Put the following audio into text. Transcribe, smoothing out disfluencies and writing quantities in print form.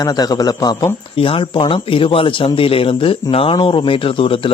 தகவலை பார்ப்போம். யாழ்ப்பாணம் இருபாலை சந்தையிலிருந்து 400 மீட்டர் தூரத்தில்